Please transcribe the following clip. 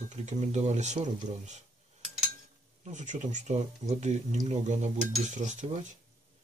Как рекомендовали 40 градусов. Но с учетом, что воды немного, она будет быстро остывать.